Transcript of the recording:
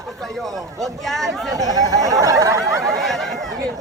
Ko sa'yo. Huwag yan, sa liit.